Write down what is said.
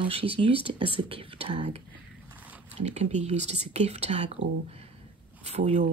She's used it as a gift tag, and it can be used as a gift tag or for your